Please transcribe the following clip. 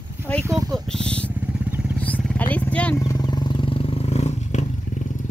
Oy, Coco. Shh. Shh. Alis dyan.